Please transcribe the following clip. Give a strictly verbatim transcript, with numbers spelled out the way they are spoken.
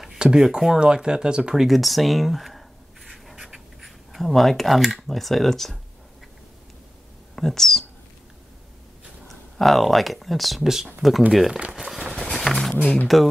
To be a corner like that, that's a pretty good seam. I like, I'm, like I say, that's, that's, I like it. It's just looking good. I don't need those.